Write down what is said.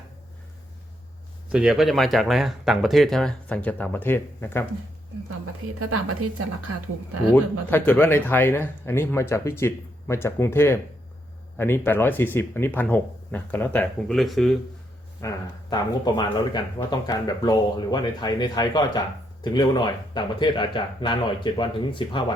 ส่วนใหญ่ก็จะมาจากอะไรฮะต่างประเทศใช่ไหมสั่งจากต่างประเทศนะครับ ต่างประเทศถ้าต่างประเทศจะราคาถูกแต่ โอ้ ถ้าเกิดว่าในไทยนะ อันนี้มาจากพิจิตรมาจากกรุงเทพ อันนี้ 840 อันนี้1,600นะก็แล้วแต่คุณก็เลือกซื้อตามงบประมาณเราด้วยกัน ว่าต้องการแบบโลหรือว่าในไทยในไทยก็จะถึงเร็วหน่อย ต่างประเทศอาจจะนานหน่อย 7 วันถึง 15 วัน